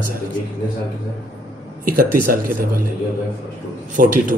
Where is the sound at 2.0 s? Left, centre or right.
Right.